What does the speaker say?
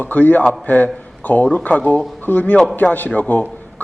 그의 앞에 거룩하고 흠이 없게 하시려고.